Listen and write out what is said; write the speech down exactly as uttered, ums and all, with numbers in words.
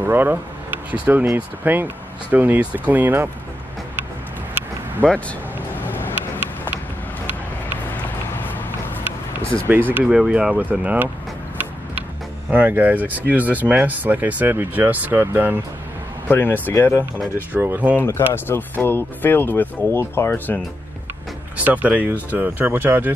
Marauder. She still needs to paint, still needs to clean up, but this is basically where we are with her now. All right guys, excuse this mess. Like I said, we just got done putting this together and I just drove it home. The car is still full, filled with old parts and stuff that I used to turbocharge it.